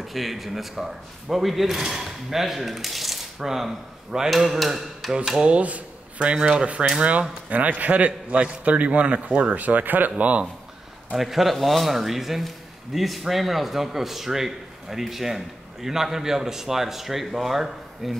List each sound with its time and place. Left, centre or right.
0.0 s speech: centre
4.3 s speech: centre; by 10.5 s right
11.1 s speech: centre